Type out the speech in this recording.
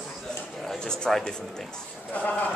Just try different things.